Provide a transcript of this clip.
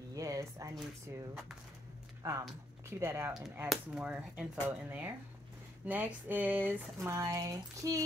Yes, I need to keep that out and add some more info in there. Next is my key.